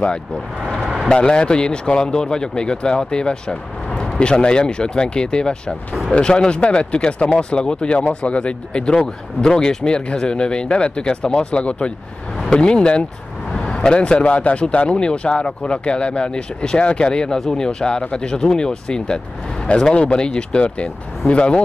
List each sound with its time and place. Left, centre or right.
1.0 s speech: centre